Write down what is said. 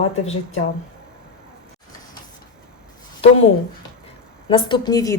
В життя. Тому наступні відео.